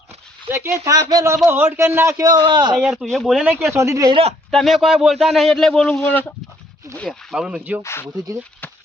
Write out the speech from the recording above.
એકે થાપે લોબો હોટ કરી નાખ્યો હવે. અરે યાર, તું એ બોલે ને કે શાંતિ રહી રે. તમે કોઈ બોલતા નહીં એટલે બોલું બોલો છો. બાબુ મજો ઊભો થઈ જજે.